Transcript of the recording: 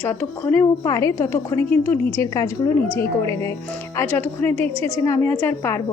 যতক্ষণে ও পারে ততক্ষণে কিন্তু নিজের কাজগুলো নিজেই করে নেয়, আর যতক্ষণে দেখছে যে না আমি আজ আর পারবো।